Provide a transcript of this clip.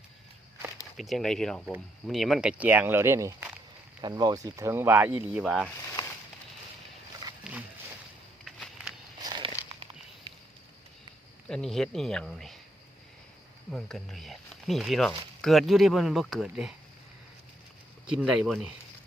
เป็นจังไดพี่น้องผมมื้อนี้มันก็แจงแล้วเด้นี่ คันเว้าสิถึงว่าอีหลีหว่า อันนี้เฮ็ดอีหยังนี่ เบิ่งกันดูนี่พี่น้องเกิดอยู่เด้บ่มันบ่เกิดเด้ กินได้บ่นี่